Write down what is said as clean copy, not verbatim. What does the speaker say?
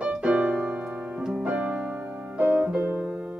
(no speech)